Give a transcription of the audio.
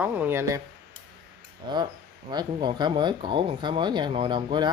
Luôn nha anh em. Đó, máy cũng còn khá mới, cổ còn khá mới nha, nồi đồng cối đá.